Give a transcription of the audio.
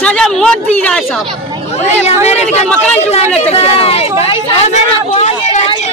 सजा मौत दी जाए साहब, उनके मकान टूटने चाहिए।